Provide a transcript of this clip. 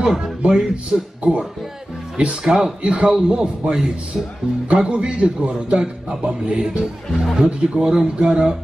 Боится гор. И скал, и холмов боится. Как увидит гору, так обомлеет. Над Егором гора.